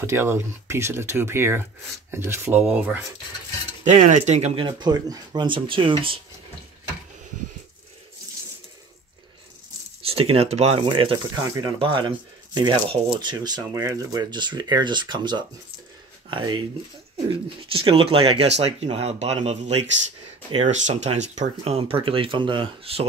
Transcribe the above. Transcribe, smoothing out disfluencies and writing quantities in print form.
Put the other piece of the tube here and just flow over. Then I think I'm going to run some tubes sticking out the bottom. After I put concrete on the bottom, maybe have a hole or two somewhere where just air just comes up. I just going to look like, I guess, like, you know how the bottom of lakes, air sometimes percolates from the soil.